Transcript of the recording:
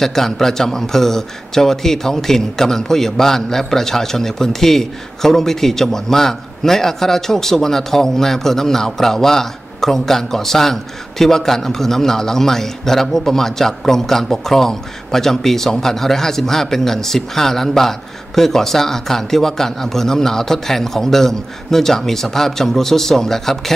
การประจำอำเภอ เจ้าหน้าที่ท้องถิ่น กำนันผู้ใหญ่บ้าน และประชาชนในพื้นที่เข้าร่วมพิธีจำนวนมากนายอัครโชคสุวรรณทองนายอำเภอน้ำหนาวกล่าวว่าโครงการก่อสร้างที่ว่าการอำเภอน้ำหนาวหลังใหม่ได้รับงบประมาณจากกรมการปกครองประจำปี 2555 เป็นเงิน 15 ล้านบาท เพื่อก่อสร้างอาคารที่ว่าการอำเภอน้ำหนาวทดแทนของเดิม เนื่องจากมีสภาพชำรุดทรุดโทรมและคับแค